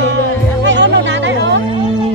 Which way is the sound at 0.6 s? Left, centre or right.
Right.